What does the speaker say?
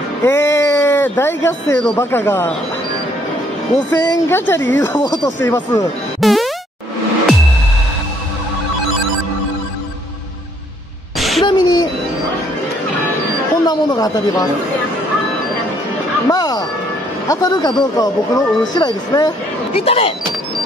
大学生のバカが5000円ガチャに挑もうとしています。ちなみにこんなものが当たります。まあ当たるかどうかは僕の運次第ですね。いったね。